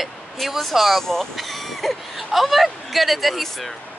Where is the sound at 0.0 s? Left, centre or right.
Centre.